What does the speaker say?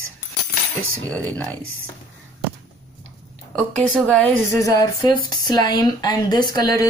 It's really nice. Okay, so guys, this is our fifth slime and this color